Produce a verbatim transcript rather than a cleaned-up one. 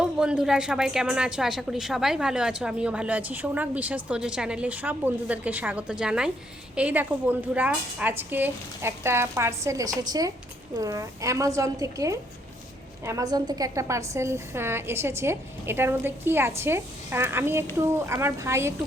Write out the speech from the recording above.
বন্ধুরা, সবাই কেমন আছো? আশা করি সবাই ভালো আছো, আমিও ভালো আছি। সৌনক বিশ্বাস তোজো চ্যানেলে সব বন্ধুদেরকে স্বাগত জানাই। এই দেখো বন্ধুরা, আজকে একটা পার্সেল এসেছে অ্যামাজন থেকে। অ্যামাজন থেকে একটা পার্সেল এসেছে। এটার মধ্যে কি আছে, আমি একটু, আমার ভাই একটু।